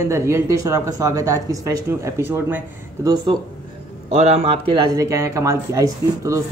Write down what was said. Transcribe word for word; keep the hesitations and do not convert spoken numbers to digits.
The real test और आपका स्वागत है आज की इस fresh new episode में। तो दोस्तों, और हम आपके लिए आज लेके आए हैं कमाल की आइसक्रीम। तो दोस्तों।